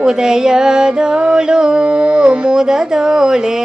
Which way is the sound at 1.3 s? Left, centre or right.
Centre.